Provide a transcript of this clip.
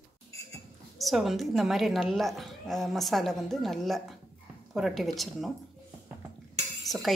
So வந்து இந்த மாதிரி நல்லா மசாலா வந்து நல்லா புரட்டி வச்சிடணும். ஸோ கை.